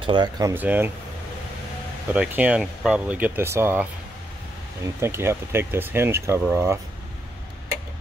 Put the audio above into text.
Till that comes in, but I can probably get this off. I think you have to take this hinge cover off.